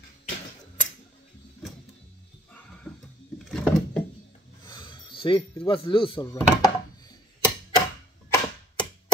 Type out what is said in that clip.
See, it was loose already.